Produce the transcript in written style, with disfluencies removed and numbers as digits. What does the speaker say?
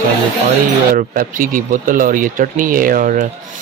सामने पानी और पेप्सी की बोतल और ये चटनी है और।